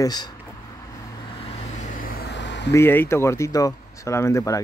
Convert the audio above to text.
Es videíto cortito, solamente para